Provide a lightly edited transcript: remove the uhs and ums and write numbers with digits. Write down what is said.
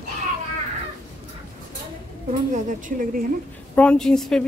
Brown ज़्यादा अच्छी लग रही है ना। ब्राउन जीन्स पे भी।